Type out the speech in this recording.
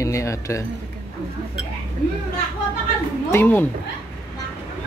Ini ada timun.